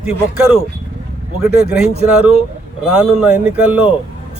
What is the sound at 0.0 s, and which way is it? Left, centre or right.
Speech, centre.